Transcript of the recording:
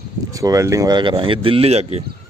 इसको वेल्डिंग वगैरह कराएंगे दिल्ली जाके।